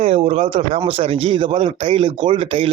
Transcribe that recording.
ஒரு காலத்தில் ஃபேமஸாக இருந்துச்சு. இதை பாருங்கள், tile, gold tile.